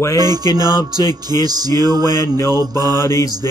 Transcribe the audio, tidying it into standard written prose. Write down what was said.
Waking up to kiss you and nobody's there.